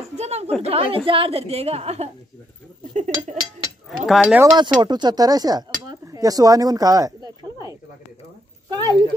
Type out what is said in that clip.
जन्म कुन खावे जार धर देगा। खा लेगा बात छोटू चत्तर है क्या? ये सुहानी कौन खा है?